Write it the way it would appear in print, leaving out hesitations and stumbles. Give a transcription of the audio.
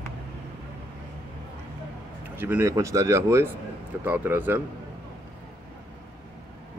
Diminui a quantidade de arroz que eu tava trazendo.